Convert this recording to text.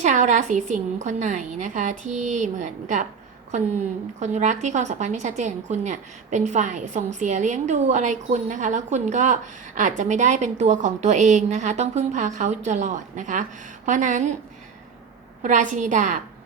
ชาวราศีสิงห์คนไหนนะคะที่เหมือนกับคนรักที่ความสัมพันธ์ไม่ชัดเจนของคุณเนี่ยเป็นฝ่ายส่งเสียเลี้ยงดูอะไรคุณนะคะ แล้วคุณก็อาจจะไม่ได้เป็นตัวของตัวเองนะคะ ต้องพึ่งพาเขาตลอดนะคะ เพราะนั้น ราชินีดาบ